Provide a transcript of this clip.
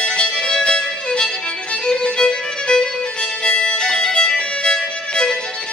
(no speech)